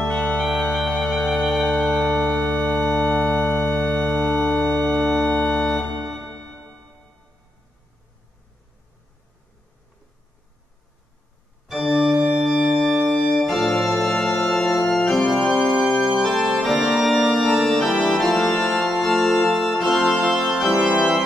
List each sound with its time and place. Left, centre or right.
0.7 s music: centre
2.4 s organ: centre
2.8 s organ: centre
12.1 s organ: centre
14.1 s music: centre
14.9 s organ: centre
16.0 s music: centre
16.8 s organ: centre
17.6 s organ: centre